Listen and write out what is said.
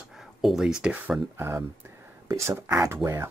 all these different bits of adware.